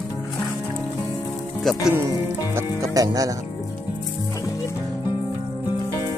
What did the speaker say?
เกือบครึ่ง กระแป่งได้แล้วครับ